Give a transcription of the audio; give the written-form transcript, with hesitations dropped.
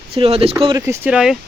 Серега десь коврики стирає.